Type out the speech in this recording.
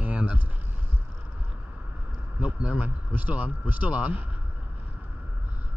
And that's it. Nope, never mind. We're still on. We're still on.